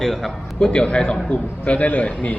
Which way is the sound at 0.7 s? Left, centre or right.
Centre.